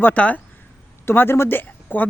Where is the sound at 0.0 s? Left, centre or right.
Left.